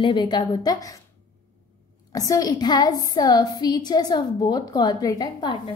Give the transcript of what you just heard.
ಬೇಕಾಗುತ್ತೆ. So it has features of both corporate and partnership.